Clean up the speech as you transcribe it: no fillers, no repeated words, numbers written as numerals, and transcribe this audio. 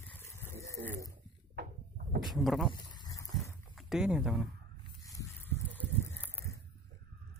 Berat. Gede ini teman.